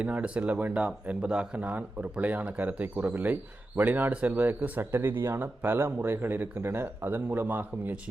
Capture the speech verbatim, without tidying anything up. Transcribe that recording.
வெளிநாடு செல்ல வேண்டாம் என்பதாக நான் ஒரு பிழையான கருத்தை கூறவில்லை. வெளிநாடு செல்வதற்கு சட்ட ரீதியான பல முறைகள் இருக்கின்றன. அதன் மூலமாக முயற்சி.